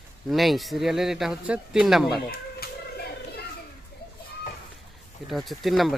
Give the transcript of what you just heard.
নেই। সিরিয়ালের এটা হচ্ছে 3 নাম্বার। এটা হচ্ছে 3 নাম্বার।